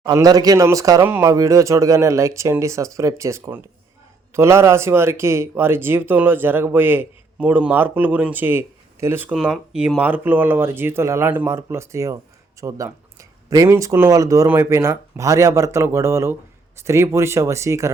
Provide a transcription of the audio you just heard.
అందరికీ నమస్కారం. మా వీడియో చూడగానే లైక్ చేయండి, సబ్స్క్రైబ్ చేసుకోండి. తులారాశి వారికి వారి జీవితంలో జరగబోయే మూడు మార్పుల గురించి తెలుసుకుందాం. ఈ మార్పుల వల్ల వారి జీవితంలో ఎలాంటి మార్పులు వస్తాయో చూద్దాం. ప్రేమించుకున్న వాళ్ళు దూరం అయిపోయినా, భార్యాభర్తల గొడవలు, స్త్రీ పురుష వశీకరణ.